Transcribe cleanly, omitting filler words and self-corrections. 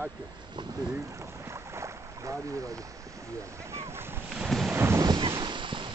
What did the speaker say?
Davide va via.